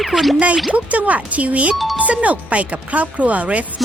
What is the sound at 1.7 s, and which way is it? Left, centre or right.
Speech, centre.